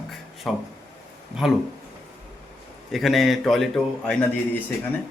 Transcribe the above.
সব ভালো। এখানে টয়লেটও আয়না দিয়ে দিয়েছে এখানে।